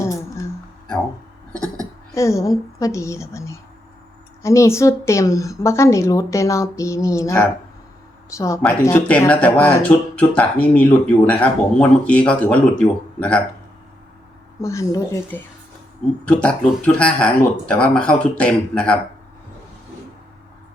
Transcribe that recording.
อ เอา เออ มันพอดีแล้วบัดนี้ อันนี้ชุดเต็มบ่คันได้หลุดเด้เนาะปีนี้เนาะ ครับ สอบ หมายถึงชุดเต็มนะ แต่ว่าชุดตัดนี่มีหลุดอยู่นะครับผม งวดเมื่อกี้ก็ถือว่าหลุดอยู่นะครับ บ่หันหลุดอยู่ติ ชุดตัดหลุด ชุดห้าหางหลุด แต่ว่ามาเข้าชุดเต็มนะครับ